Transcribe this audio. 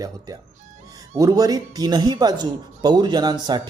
होत्या. उर्वरित तीनही बाजू पौरजनांसाठी.